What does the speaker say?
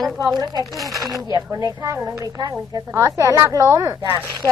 ประคองแล้วแกขึ้นปีนเหยียบบนในข้างนึงในข้างนึงแก อ๋อเสียหลักล้ม จ้ะ